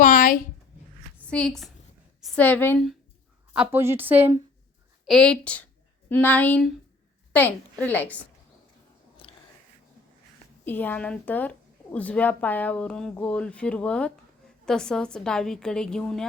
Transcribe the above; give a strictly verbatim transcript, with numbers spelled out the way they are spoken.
Five six seven opposite same eight nine ten relax. यानंतर उजव्या पायावरून गोल फिरवत तसंच डावीकडे घेऊन या.